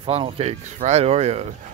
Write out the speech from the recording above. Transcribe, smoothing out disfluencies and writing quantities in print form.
Funnel cakes, fried Oreos.